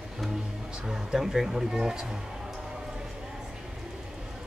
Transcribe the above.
So yeah, don't drink muddy water.